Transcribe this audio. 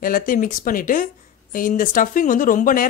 எல்லாத்தையும் மிக்ஸ் பண்ணிவிட்டு இந்த ஸ்டஃபிங் வந்து ரொம்ப நேரம்.